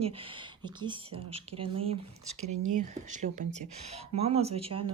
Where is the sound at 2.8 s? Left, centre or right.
Centre.